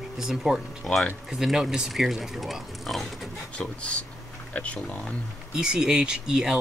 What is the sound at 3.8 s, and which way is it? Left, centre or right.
Speech, centre.